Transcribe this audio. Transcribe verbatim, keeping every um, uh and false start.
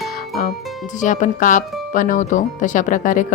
जसे आपण काप बनवतो तशा प्रकारे.